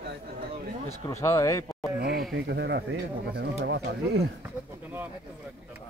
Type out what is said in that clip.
Es cruzada, No, tiene que ser así, porque si no se va a salir. ¿Por qué no la meto por aquí?